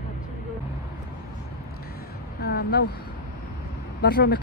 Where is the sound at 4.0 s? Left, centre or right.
Left.